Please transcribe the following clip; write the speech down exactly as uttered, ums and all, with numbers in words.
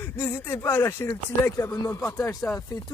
N'hésitez pas à lâcher le petit like, l'abonnement, le partage, ça fait tout.